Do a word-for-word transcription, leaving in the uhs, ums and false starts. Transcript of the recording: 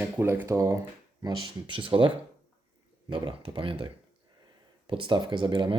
Kulek to masz przy schodach? Dobra, to pamiętaj. Podstawkę zabieramy.